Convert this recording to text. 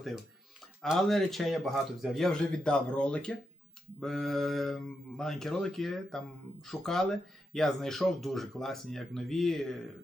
Але речей я багато взяв. Я вже віддав ролики. Маленькі ролики там шукали. Я знайшов дуже класні, як нові.